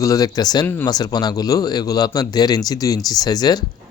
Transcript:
এগুলো দেখতেছেন মাছের পোনাগুলো, এগুলো আপনার 1.5 ইঞ্চি 2 ইঞ্চি সাইজের।